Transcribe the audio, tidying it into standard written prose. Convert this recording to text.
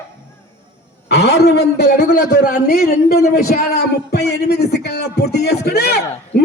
600 అడుగుల దూరాన్ని 2 నిమిషాల 38 సెకండ్ల పూర్తి చేసుకుని.